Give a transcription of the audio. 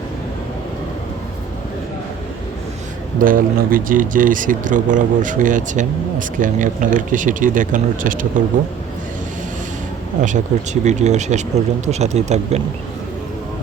দয়াল নবীজি যেই ছিদ্র বরাবর শুয়ে আছেন, আজকে আমি আপনাদেরকে সেটি দেখানোর চেষ্টা করব। আশা করছি ভিডিও শেষ পর্যন্ত সাথেই থাকবেন।